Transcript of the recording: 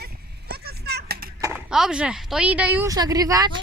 Dobrze, to idę już nagrywać.